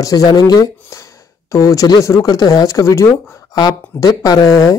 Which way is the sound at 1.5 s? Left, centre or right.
Left.